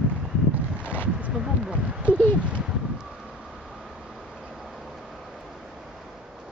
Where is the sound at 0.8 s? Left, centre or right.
Right.